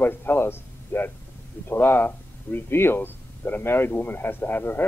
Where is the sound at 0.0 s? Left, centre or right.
Left.